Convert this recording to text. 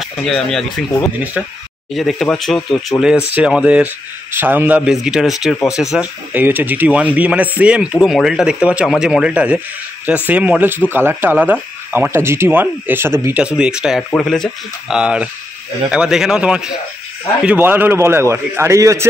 সঙ্গে আমি আজকে করবো জিনিসটা। এই যে দেখতে পাচ্ছ, তো চলে এসছে আমাদের সায়নদা বেস গিটারিস্টের প্রসেসর। এই হচ্ছে GT1B, মানে সেম পুরো মডেলটা দেখতে পাচ্ছ, আমার যে মডেলটা আছে সেটা সেম মডেল, শুধু কালারটা আলাদা। আমারটা GT1, এর সাথে বিটা শুধু এক্সট্রা অ্যাড করে ফেলেছে। আর একবার দেখে নাও, তোমার কিছু বলার হলো বলো একবার। আর এই হচ্ছে।